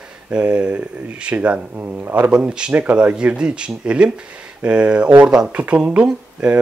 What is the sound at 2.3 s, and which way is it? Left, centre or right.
Speech, centre.